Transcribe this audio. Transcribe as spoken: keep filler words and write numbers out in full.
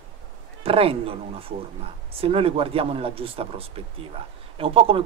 Prendono una forma se noi le guardiamo nella giusta prospettiva. È un po' come